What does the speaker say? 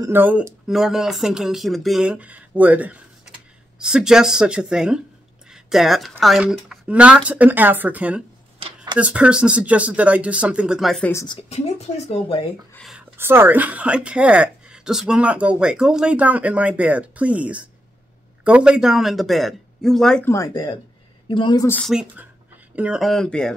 No normal thinking human being would suggest such a thing, that I am not an African. This person suggested that I do something with my face and skin. Can you please go away? Sorry, my cat just will not go away. Go lay down in my bed, please. Go lay down in the bed. You like my bed. You won't even sleep in your own bed.